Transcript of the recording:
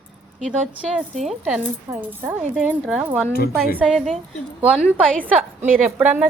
ఇది వచ్చేసి 10 పైసా. ఇదేంట్రా 1 పైసా? ఇది 1 పైసా. మీరు ఎప్పుడన్నా.